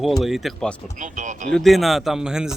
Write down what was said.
Голий і техпаспорт. Ну да. Людина там.